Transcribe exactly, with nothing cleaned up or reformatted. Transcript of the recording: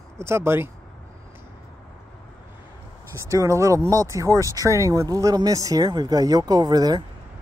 What's up, buddy? Just doing a little multi-horse training with Little Miss here. We've got Yoko over there.